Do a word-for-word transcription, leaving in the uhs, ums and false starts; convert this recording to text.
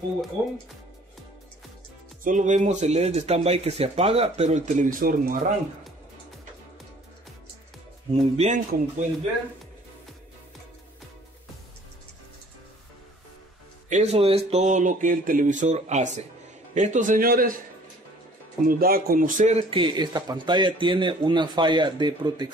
Power on. Solo vemos el L E D de standby que se apaga, pero el televisor no arranca. Muy bien, como pueden ver. Eso es todo lo que el televisor hace. Esto, señores, nos da a conocer que esta pantalla tiene una falla de protección.